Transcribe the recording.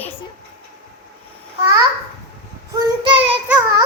শুনতে।